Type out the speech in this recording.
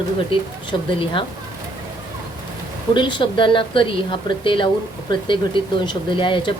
घटित शब्द लिहा. पुढील शब्दांना करी हा प्रत्यय लावून प्रत्यय घटित दोन शब्द लिहा. याच्या.